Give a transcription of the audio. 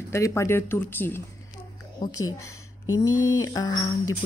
Daripada Turki. Okey. Ini dia.